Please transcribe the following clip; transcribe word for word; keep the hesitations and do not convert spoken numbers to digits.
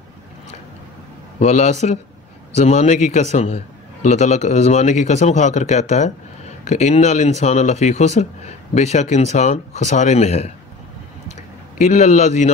वल अस्र, ज़माने की कसम है। अल्लाह ताला ज़माने की कसम खा कर कहता है कि इन्नल इंसान लफ़ी खुस्र, बेशक इंसान खसारे में है। इल्लल्लज़ीना।